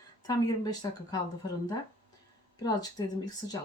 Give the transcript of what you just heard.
Tam 25 dakika kaldı fırında. Birazcık dedim ilk sıcak.